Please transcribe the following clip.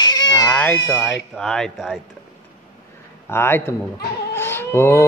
ಆಯಿತು ಆಯಿತು ಆಯಿತು ಆಯಿತು ಆಯಿತು ಮಗು. ಓ.